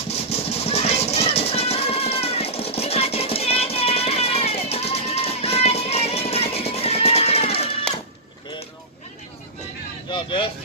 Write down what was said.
Good job, Jess.